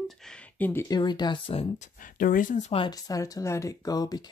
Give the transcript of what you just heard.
In the iridescent. The reasons why I decided to let it go